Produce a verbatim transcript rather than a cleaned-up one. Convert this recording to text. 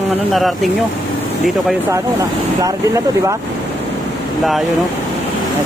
Ano nararating nyo. Dito kayo sa ano, na Plaridel na to, di ba? Layo, no?